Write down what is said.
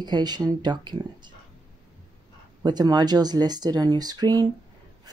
Document. With the modules listed on your screen.